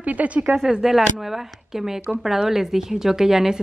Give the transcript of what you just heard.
Ropita, chicas, es de la nueva que me he comprado. Les dije yo que ya necesito.